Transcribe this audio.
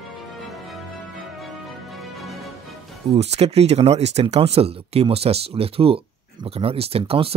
U Secretary jong ka North Eastern Council, u K Moses, u la ïathuh ba ka North Eastern Council.